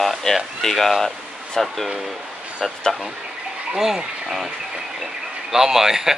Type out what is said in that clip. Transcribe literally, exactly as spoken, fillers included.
Ya, tiga satu satu tahun. Oh, Ah, ya. Lama ya.